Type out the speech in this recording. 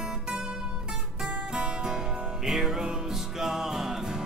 Heroes gone.